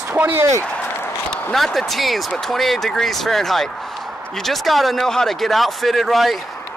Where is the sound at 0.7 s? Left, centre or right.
Left.